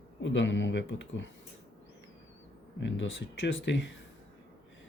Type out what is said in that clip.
У даному випадку він досить чистий.